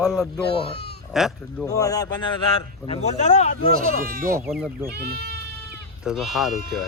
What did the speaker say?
દો. હે? 2000, 15,000 એમ બોલતા રહો. 2 15 2 15. તો સારું કહેવાય.